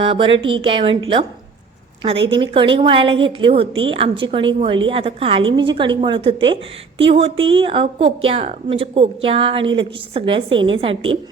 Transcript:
बरं ठीक आहे म्हटलं. आता इथे मी कणिक मळायला घेतली होती, आमची कणिक मळली. आता खाली मी जी कणिक मळत होते ती होती कोक्या, म्हणजे कोक्या आणि लकी सगळ्या सेनेसाठी.